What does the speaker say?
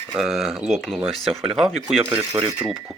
Лопнула ця фольга, в яку я перетворив трубку.